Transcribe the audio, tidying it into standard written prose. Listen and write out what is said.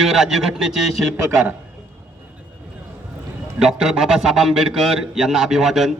राज्यघटनेचे शिल्पकार डॉक्टर बाबासाहेब आंबेडकर यांना अभिवादन.